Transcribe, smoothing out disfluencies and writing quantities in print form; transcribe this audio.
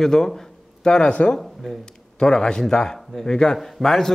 도 따라서 네. 돌아가신다. 네. 그러니까 말숙.